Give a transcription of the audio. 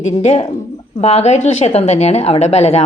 ഇതിന്റെ ഭാഗമായിട്ടുള്ള ക്ഷേത്രം തന്നെയാണ്. അവിടെ.